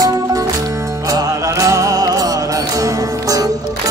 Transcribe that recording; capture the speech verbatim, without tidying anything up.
Ba-da-da-da-da.